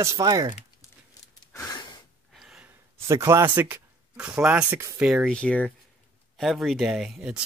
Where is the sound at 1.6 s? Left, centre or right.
Left.